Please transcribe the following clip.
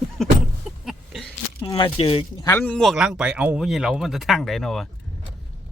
มาเจอหันงวกหลังไปเอาไม่ใช่เรามันจะทางไหนเนาะวะ